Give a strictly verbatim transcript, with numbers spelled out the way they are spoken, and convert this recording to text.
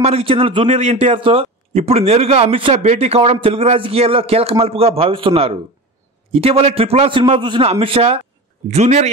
కుటుంబానికి చెందిన జూనియర్ ఎన్టీఆర్తో ఇప్పుడు నేరుగా అమిత్ షా భేటీ కావడం తెలుగు రాజకీయాల్లో కీలక మలుపుగా భావిస్తున్నారు. ఇటీవలే triple R cinema చూసిన అమిత్ షా జూనియర్.